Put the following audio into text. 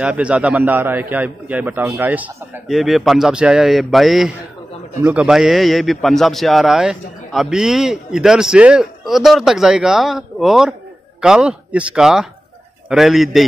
यहाँ पे ज़्यादा बंदा आ रहा है, क्या क्या बताऊँ गाइस। ये भी पंजाब से आया है, ये भाई हम लोग का भाई है, ये भी पंजाब से आ रहा है। अभी इधर से उधर तक जाएगा और कल इसका रैली डे।